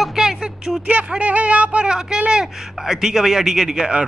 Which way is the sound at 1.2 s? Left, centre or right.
Right.